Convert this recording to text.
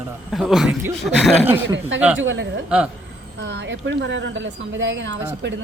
Thank you. തകർച്ചു കൊല്ലരുത്. എപ്പോഴും പറയാറുണ്ടല്ലോ, സംവിധായകൻ ആവശ്യപ്പെടുന്നത്.